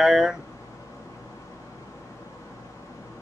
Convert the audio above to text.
Iron.